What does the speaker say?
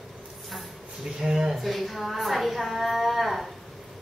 สวัสดีค่ะ สวัสดีค่ะ สวัสดีค่ะ